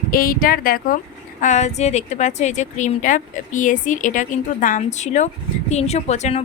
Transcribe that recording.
এইটার দেখো যে দেখতে পাচ্ছ এই যে ক্রিমটা পিএসির, এটা কিন্তু দাম ছিল 395।